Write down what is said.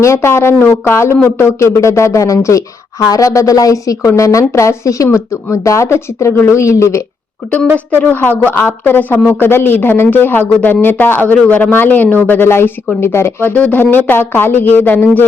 ಧನ್ಯತಾರನ್ನು ಕಾಲು ಮುಟ್ಟೋಕೆ ಬಿಡದ ಧನಂಜಯ್ ಹಾರ ಬದಲಾಯಿಸಿಕೊಂಡ ನಂತರ ಸಿಹಿ ಮುತ್ತು. ಮುದ್ದಾದ ಚಿತ್ರಗಳು ಇಲ್ಲಿವೆ. ಕುಟುಂಬಸ್ಥರು ಹಾಗೂ ಆಪ್ತರ ಸಮ್ಮುಖದಲ್ಲಿ ಧನಂಜಯ್ ಹಾಗೂ ಧನ್ಯತಾ ಅವರು ವರಮಾಲೆಯನ್ನು ಬದಲಾಯಿಸಿಕೊಂಡಿದ್ದಾರೆ. ವಧು ಧನ್ಯತಾ ಕಾಲಿಗೆ ಧನಂಜಯ್.